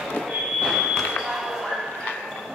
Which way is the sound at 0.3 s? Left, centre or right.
Centre.